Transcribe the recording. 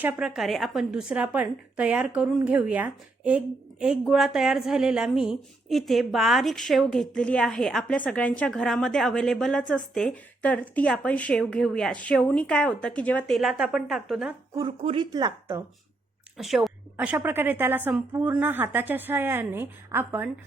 अशा प्रकारे आपण दुसरा पण तयार करून घेऊया. एक एक गोळा तयार झालेला मी इथे बारीक शेव घेतलेली आहे. आपल्या सगळ्यांच्या घरामध्ये अवेलेबलच असते, तर ती आपण शेव घेऊया. शेवनी काय होतं की जेव्हा तेलात आपण टाकतो ना, कुरकुरीत लागतं शेव. अशा प्रकारे त्याला संपूर्ण हाताच्या साहाय्याने आपण.